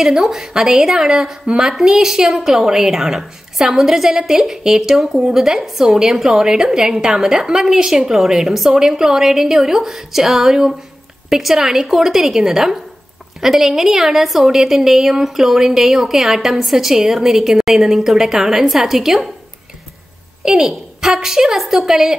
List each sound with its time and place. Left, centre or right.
0.0 s a woman's voice: centre
20.4 s a woman's voice: centre